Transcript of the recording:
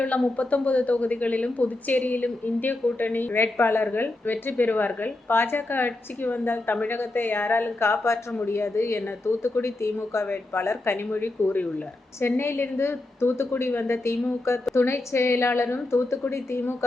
உள்ள 39 தொகுதிகளிலும் புதுச்சேரியிலும் இந்திய கூட்டணி வேட்பாளர்கள் வெற்றி பெறுவார்கள். பாஜக ஆட்சிக்கு வந்தால் தமிழகத்தை யாராலும் காப்பாற்ற முடியாது என தூத்துக்குடி திமுக வேட்பாளர் கனிமொழி கூறியுள்ளார். சென்னையிலிருந்து தூத்துக்குடி வந்த திமுக துணைச் செயலாளரும் தூத்துக்குடி திமுக.